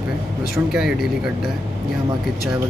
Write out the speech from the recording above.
Restaurant क्या है, ये डेली का अड्डा है। यहाँ हम आके चाय।